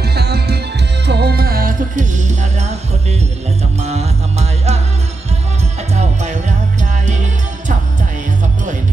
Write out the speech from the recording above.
ตำโทรมาทุกคืนรักคนอื่นแล้วจะมาทำไมอ่ะ เจ้าไปรักใคร ช้ำใจสำรวย